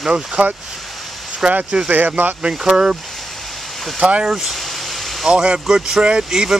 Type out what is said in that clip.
No cuts, scratches, they have not been curbed. The tires all have good tread, even